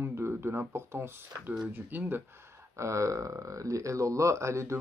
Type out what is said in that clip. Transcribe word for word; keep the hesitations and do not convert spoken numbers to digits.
De, de l'importance du Hind, euh, les Elallah allaient.